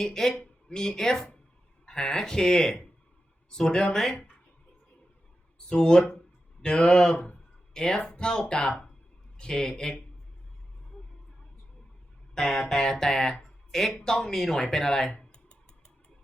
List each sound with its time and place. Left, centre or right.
0.0 s speech: centre
5.6 s speech: centre
12.3 s speech: centre
15.2 s typing: centre